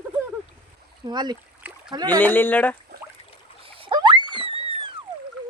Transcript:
ಅಲ್ಲಿ. ಇಲ್ಲಿ ಇಲ್ಲಿ ಇಲ್ಲಿ ನೋಡು.